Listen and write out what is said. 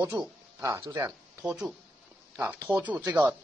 住啊，就这样托住啊，托住这个。